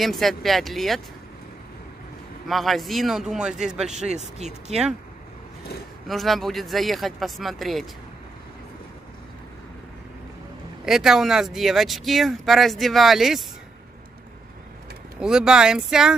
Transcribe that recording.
75 лет магазину. Думаю, здесь большие скидки. Нужно будет заехать посмотреть. Это у нас девочки пораздевались. Улыбаемся.